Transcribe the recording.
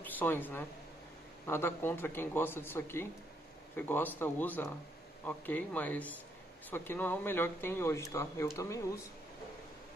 Opções, né? Nada contra quem gosta disso aqui. Você gosta, usa, ok, mas isso aqui não é o melhor que tem hoje, tá? Eu também uso.